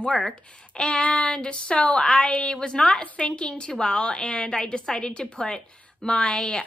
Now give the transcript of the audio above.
Work. And so I was not thinking too well, and I decided to put my